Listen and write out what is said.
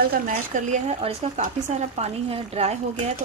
हल्का मैश कर लिया है और इसका काफ़ी सारा पानी है, ड्राई हो गया है। तो।